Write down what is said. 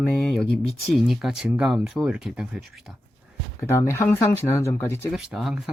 여기 밑이 2니까 증가함수 이렇게 일단 그려줍시다. 그 다음에 항상 지나는 점까지 찍읍시다. 항상.